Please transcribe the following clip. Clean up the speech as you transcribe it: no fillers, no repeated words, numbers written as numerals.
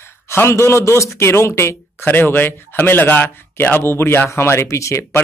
हम दोनों दोस्त के रोंगटे खड़े हो गए। हमें लगा कि अब वो बुढ़िया हमारे पीछे पड़।